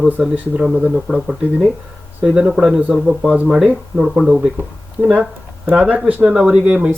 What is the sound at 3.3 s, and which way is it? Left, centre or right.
Speech, right.